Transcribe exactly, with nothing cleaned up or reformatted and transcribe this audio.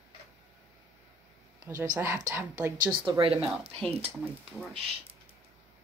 Apologize, I have to have like just the right amount of paint on my brush.